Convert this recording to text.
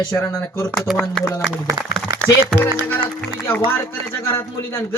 शरणाने कर्तृत्ववान मुलाला मुली द्या. शेतकऱ्याच्या घरात पुरी द्या, वारकऱ्याच्या घरात मुली द्या.